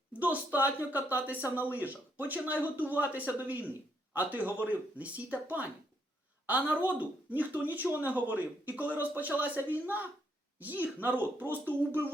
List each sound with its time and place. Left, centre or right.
0.2 s speech: right